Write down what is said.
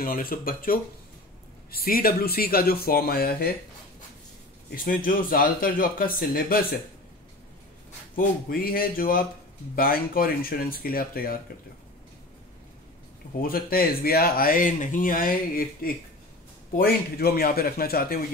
Knowledge. तो बच्चों CWC का जो फॉर्म आया है, इसमें जो ज़्यादातर जो आपका सिलेबस है वो वही है जो आप बैंक और इंश्योरेंस के लिए आप तैयार करते हो। तो हो सकता है SBI आए नहीं आए, एक पॉइंट जो हम यहाँ पे रखना चाहते हैं वो।